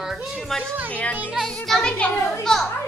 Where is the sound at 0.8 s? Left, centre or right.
Left; by 2.7 s centre.